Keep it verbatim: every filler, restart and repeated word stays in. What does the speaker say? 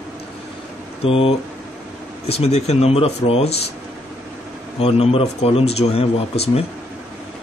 तो इसमें देखें, नंबर ऑफ रोज़ और number of columns जो हैं, वो आपस में।